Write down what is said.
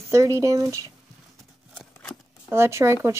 30 damage. Electrike, which